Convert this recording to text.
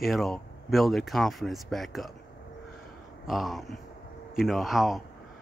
It'll build their confidence back up. You know how.